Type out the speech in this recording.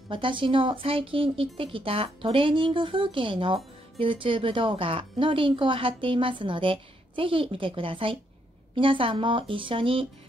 私の最近行ってきたトレーニング風景の YouTube 動画のリンクを貼っていますので、ぜひ見てください。皆さんも一緒に。